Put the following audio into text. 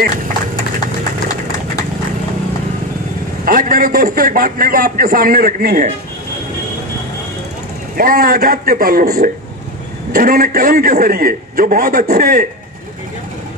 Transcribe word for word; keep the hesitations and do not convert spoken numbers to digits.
आज मेरे दोस्तों, एक बात मेरे को आपके सामने रखनी है मौलाना आजाद के ताल्लुक से, जिन्होंने कलम के जरिए, जो बहुत अच्छे।